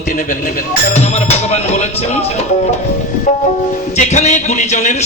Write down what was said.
নেবেন। কারণ আমার ভগবান বলেছেন, যেখানে গুণীজনের।